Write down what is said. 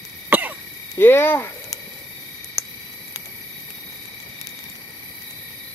Yeah.